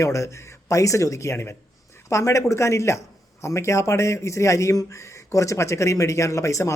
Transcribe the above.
അമ്മയോട് പൈസ ചോദിക്കുകയാണ് ഇവൻ. അപ്പോൾ അമ്മയുടെ കൊടുക്കാനില്ല. അമ്മയ്ക്ക് ആ പാടെ ഇച്ചിരി അരിയും കുറച്ച് പച്ചക്കറിയും മേടിക്കാനുള്ള പൈസ.